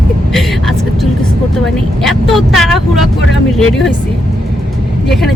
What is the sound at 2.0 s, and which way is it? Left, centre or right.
Speech, centre.